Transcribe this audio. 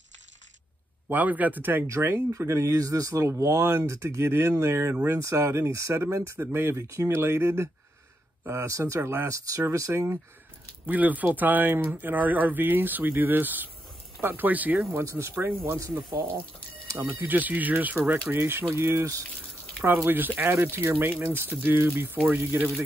While we've got the tank drained, we're going to use this little wand to get in there and rinse out any sediment that may have accumulated since our last servicing. We live full-time in our RV, so we do this about twice a year, once in the spring, once in the fall. If you just use yours for recreational use, probably just add it to your maintenance to do before you get everything.